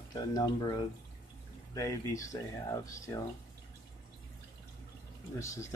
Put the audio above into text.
The number of babies they have still. This is